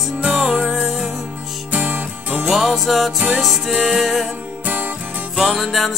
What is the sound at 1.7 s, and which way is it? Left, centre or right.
Music, right.